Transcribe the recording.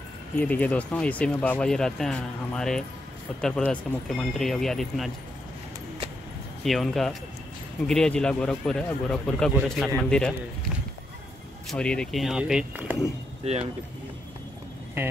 ये देखिए दोस्तों, इसी में बाबा जी रहते हैं, हमारे उत्तर प्रदेश के मुख्यमंत्री योगी आदित्यनाथ जी। ये उनका गृह जिला गोरखपुर है, गोरखपुर का गोरक्षनाथ मंदिर है। और ये देखिए यहाँ पे ये उनके है।